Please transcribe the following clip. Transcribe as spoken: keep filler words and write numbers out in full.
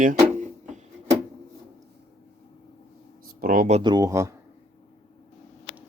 Спроба друга.